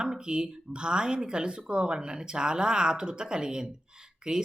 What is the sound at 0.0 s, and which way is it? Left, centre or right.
Speech, right.